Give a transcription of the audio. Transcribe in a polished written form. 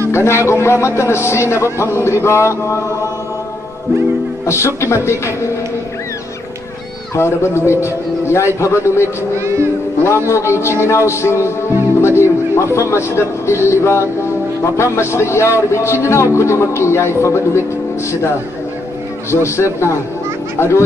ꯀꯅꯥꯒꯨꯝꯕ ꯑꯃꯠꯇꯅ ꯁꯤꯖꯤꯟꯅꯕ ꯐꯪꯗ꯭ꯔꯤꯕ ꯑꯁꯨꯛꯀꯤ ꯃꯇꯤꯛ ꯐꯔꯕ ꯅꯨꯃꯤꯠ, ꯌꯥꯏꯐꯕ ꯅꯨꯃꯤꯠ, ꯋꯥꯉꯨꯒꯤ ꯏꯆꯤꯟ ꯏꯅꯥꯎꯁꯤꯡ ꯑꯃꯗꯤ ꯃꯐꯝ ꯑꯁꯤꯗ ꯇꯤꯜꯂꯤꯕ, ꯃꯐꯝ ꯑꯁꯤꯗ ꯌꯥꯎꯔꯤꯕ ꯏꯆꯤꯟ ꯏꯅꯥꯎ ꯈꯨꯗꯤꯡꯃꯛꯀꯤ ꯌꯥꯏꯐꯕ ꯅꯨꯃꯤꯠ ꯑꯁꯤꯗ ꯖꯣꯁꯦꯐꯅ ꯑꯔꯣꯏ꯫